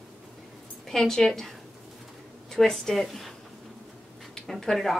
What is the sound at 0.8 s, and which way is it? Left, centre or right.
Speech, centre.